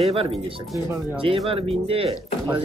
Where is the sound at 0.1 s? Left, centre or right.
Centre.